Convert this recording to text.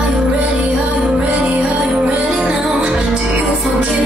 Are you ready? Are you ready? Are you ready now? Do you forgive?